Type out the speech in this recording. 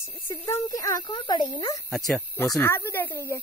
सीधा उनकी आंखों में पड़ेगी ना। अच्छा, रोशनी। आप भी देख लीजिए।